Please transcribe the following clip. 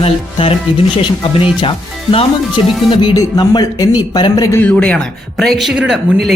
എന്നാൽ താരം ഇതിനുശേഷം അഭിനയിച്ച നാമം ജപിക്കുന്ന വീട്, നമ്മൾ എന്നീ പരമ്പരകളിലൂടെയാണ് പ്രേക്ഷകരുടെ മുന്നിലേക്ക്.